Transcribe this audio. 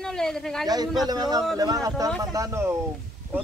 Le regalen una flor, le van a estar mandando.